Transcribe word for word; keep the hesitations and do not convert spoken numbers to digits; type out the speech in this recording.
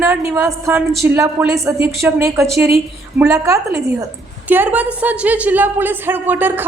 નિવાસસ્થાન જિલ્લા પોલીસ અધિક્ષકને કચેરી મુલાકાત લીધી હતી. ત્યારબાદ સાંજે જિલ્લા પોલીસ હેડક્વાર્ટર.